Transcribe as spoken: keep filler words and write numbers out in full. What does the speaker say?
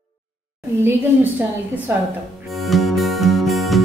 Legal news ఛానల్కి స్వాగతం.